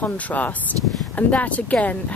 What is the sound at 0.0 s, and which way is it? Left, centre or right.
Speech, left.